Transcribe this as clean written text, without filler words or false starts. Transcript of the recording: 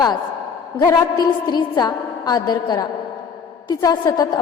5. घरातील स्त्रीचा आदर करा. तिचा सतत.